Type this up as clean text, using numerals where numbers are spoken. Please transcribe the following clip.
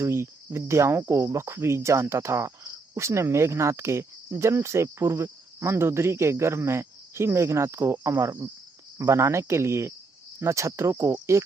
जादुई विद्याओं को बखूबी जानता था। उसने मेघनाद के जन्म से पूर्व मंदोदरी के गर्भ में ही मेघनाद को अमर बनाने के लिए नक्षत्रों को एक।